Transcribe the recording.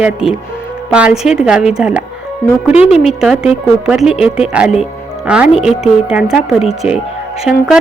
जिल्ह्यातील पालशेत गावी झाला. नोकरीनिमित्त ते कोपर्ली येथे आले आणि येथे त्यांचा परिचय शंकर.